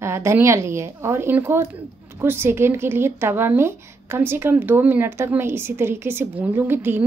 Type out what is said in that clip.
धनिया ली है और इनको कुछ सेकेंड के लिए तवा में कम से कम 2 मिनट तक मैं इसी तरीके से भून लूँगी। धीमी।